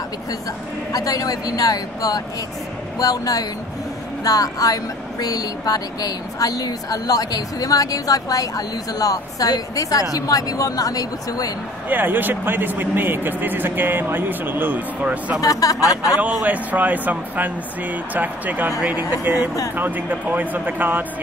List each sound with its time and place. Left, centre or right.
0.9 s speech: left
11.9 s speech: right
15.4 s speech: left
16.4 s speech: right